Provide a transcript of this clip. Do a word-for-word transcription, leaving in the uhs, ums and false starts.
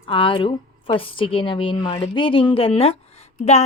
ಆರು. ಫಸ್ಟಿಗೆ ನಾವೇನು ಮಾಡಿದ್ವಿ, ರಿಂಗನ್ನು ದಾರ.